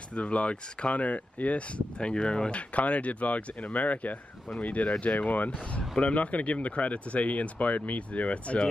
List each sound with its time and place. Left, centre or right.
0.1 s speech: left
0.9 s speech: left
2.0 s speech: left
2.5 s speech: left
5.8 s speech: left
6.1 s speech: left